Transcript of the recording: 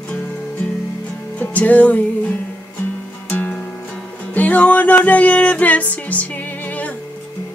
But tell me, they don't want no negative Nancy's here.